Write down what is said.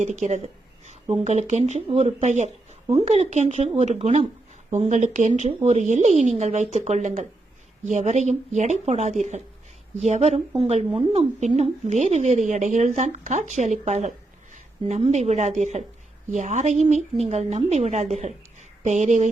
இருக்கிறது. உங்களுக்கென்று ஒரு பெயர், உங்களுக்கென்று ஒரு குணம், உங்களுக்கென்று ஒரு எல்லையை நீங்கள் வைத்துக் கொள்ளுங்கள். எவரையும் எடை போடாதீர்கள். எவரும் உங்கள் முன்னும் பின்னும் வேறு வேறு எடைகள்தான் காட்சி அளிப்பார்கள். நம்பி விடாதீர்கள். யாரையுமே நீங்கள் நம்பி விடாதீர்கள். பெயரை.